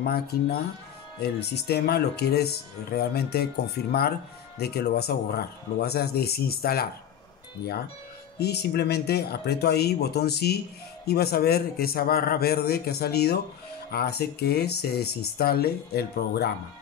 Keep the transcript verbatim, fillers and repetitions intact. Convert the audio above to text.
Máquina, el sistema, lo quieres realmente confirmar de que lo vas a borrar, lo vas a desinstalar, ¿ya? Y simplemente aprieto ahí, botón sí, y vas a ver que esa barra verde que ha salido hace que se desinstale el programa.